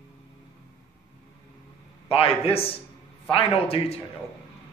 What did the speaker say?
By this final detail,